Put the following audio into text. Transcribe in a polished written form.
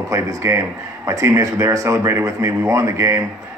Played this game. My teammates were there, celebrated with me. We won the game.